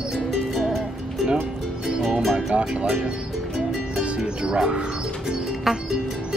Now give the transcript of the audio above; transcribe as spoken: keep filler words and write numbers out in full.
No? Oh my gosh, Elijah. I see a giraffe. Ah.